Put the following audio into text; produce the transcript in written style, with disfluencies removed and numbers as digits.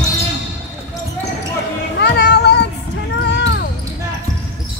Come on, Alex, turn around.